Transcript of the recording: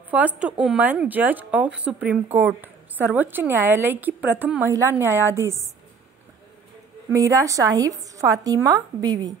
First woman जज of supreme court, सर्वोच्च न्यायालय की प्रथम महिला न्यायाधीश मीरा साहिब फातिमा बीवी।